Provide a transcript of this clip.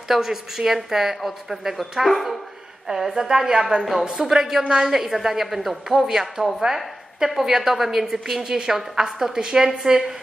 To już jest przyjęte od pewnego czasu. Zadania będą subregionalne i zadania będą powiatowe. Te powiatowe między 50 a 100 tysięcy.